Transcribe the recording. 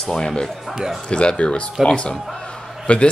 SLOambic. Yeah. Because that beer was awesome. But